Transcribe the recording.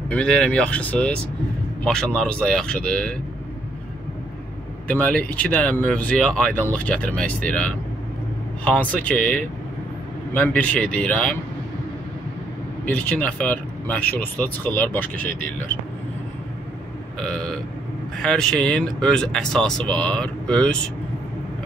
Ümid edirəm yaxşısınız, maşınlarınız da yaxşıdır. Deməli, iki dənə mövzuya aydınlıq gətirmək istəyirəm. Hansı ki, mən bir şey deyirəm, bir-iki nəfər məşhur usta çıxırlar, başqa şey deyirlər. Hər şeyin öz əsası var, öz.